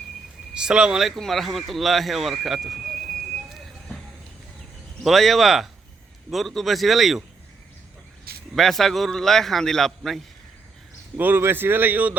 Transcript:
আসসালামু আলাইকুম ওয়া রাহমাতুল্লাহি ওয়া বারাকাতুহু। বলাইয়া বা, গরু তো বেচি ফেলাইয়ো। বেচা গরুর লাই হাঁদি লাভ নাই। গরু বেচি ফেলাইয়ো।